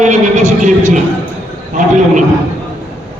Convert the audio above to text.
Membership చేయించిన పార్టీలో ఉన్నప్పుడు.